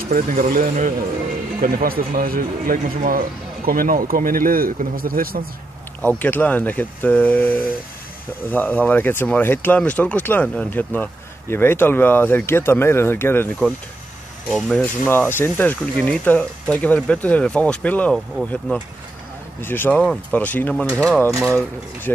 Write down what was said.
Breytingar á liðinu, hvernig fannst þér svona þessi leikmenn sem að kom inn í liðið, hvernig fannst þér þeir standa sig? Ágætlega, en ekkert, það var ekkert sem var að heillaði mig stórkostlega, en hérna, ég veit alveg að þeir geta meira en þeir gerðu hérna í kvöld og mér finnst svona synd að þeir skuli ekki nýta tækifærið betur þegar þeir fá að spila og hérna, eins og ég sagði áðan, bara sýna manni það að maður sé.